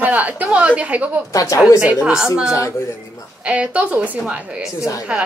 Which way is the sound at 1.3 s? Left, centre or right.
Left.